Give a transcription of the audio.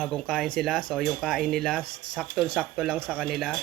Bagong kain sila. So yung kain nila, sakto-sakto lang sa kanila.